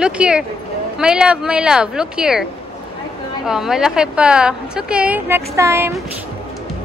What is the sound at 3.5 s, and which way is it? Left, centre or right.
A woman's voice, centre.